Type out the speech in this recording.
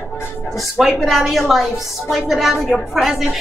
To swipe it out of your life, swipe it out of your present.